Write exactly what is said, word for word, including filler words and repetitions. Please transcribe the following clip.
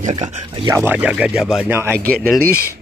Jaga, jaga, jaga, jaga. Now I get the list.